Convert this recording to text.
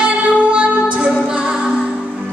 And wonder why.